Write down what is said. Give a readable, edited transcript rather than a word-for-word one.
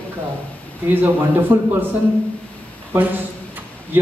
He is a wonderful person, पण.